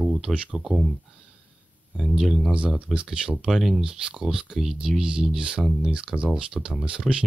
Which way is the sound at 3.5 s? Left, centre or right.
Centre.